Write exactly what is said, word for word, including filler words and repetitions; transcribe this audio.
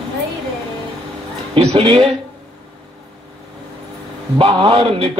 नहीं रे। इसलिए बाहर निकल।